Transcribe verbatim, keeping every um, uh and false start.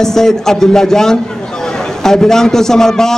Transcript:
Said Abdullah Jan. I belong to Samarbagh.